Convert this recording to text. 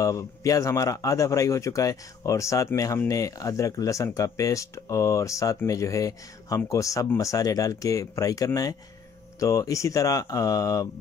प्याज हमारा आधा फ्राई हो चुका है और साथ में हमने अदरक लहसुन का पेस्ट और साथ में जो है हमको सब मसाले डाल के फ्राई करना है। तो इसी तरह।